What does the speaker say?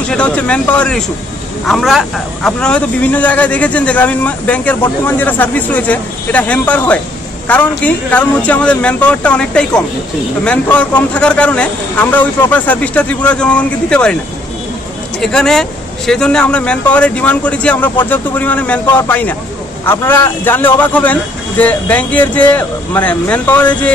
সেটা হচ্ছে ম্যান পাওয়ারের ইস্যু। আপনারা হয়তো বিভিন্ন জায়গায় দেখেছেন যে গ্রামীণ ব্যাংকের বর্তমান যেটা সার্ভিস রয়েছে এটা হ্যাম্পার হয়। কারণ কি? কারণ হচ্ছে আমাদের ম্যান পাওয়ারটা অনেকটাই কম। তো ম্যান পাওয়ার কম থাকার কারণে আমরা ওই প্রপার সার্ভিসটা ত্রিপুরার জনগণকে দিতে পারি না এখানে। সেই জন্য আমরা ম্যান পাওয়ারের ডিমান্ড করেছি, আমরা পর্যাপ্ত পরিমাণে ম্যান পাওয়ার পাই না। আপনারা জানলে অবাক হবেন যে ব্যাংকের যে মানে ম্যান পাওয়ারের যে